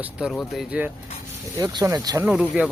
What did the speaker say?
અસ્તર હોતે છે 196 રૂપિયા.